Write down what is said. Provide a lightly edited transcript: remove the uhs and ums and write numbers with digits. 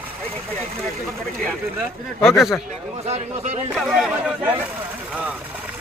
Okay sir.